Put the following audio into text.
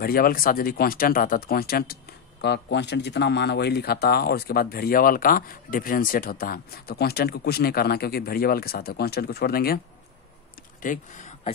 Variable के साथ यदि कांस्टेंट रहता तो कांस्टेंट का कांस्टेंट जितना मान है वही लिखा था और उसके बाद वेरिएबल का डिफरेंशिएट होता है। तो कांस्टेंट को कुछ नहीं करना क्योंकि वेरिएबल के साथ है, कांस्टेंट को छोड़ देंगे, ठीक।